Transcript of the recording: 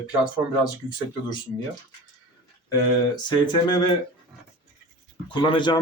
Platform birazcık yüksekte dursun diye. STM ve kullanacağım.